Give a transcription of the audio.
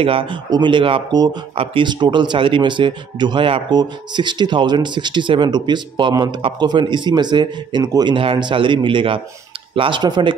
वो मिलेगा आपको आपकी इस टोटल सैलरी में से जो है आपको 60,067 rupees per month आपको फ्रेंड इसी में से इनको in hand salary मिलेगा। लास्ट में फ्रेंड एक।